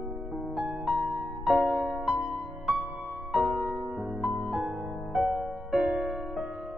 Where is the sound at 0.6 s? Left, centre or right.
Centre.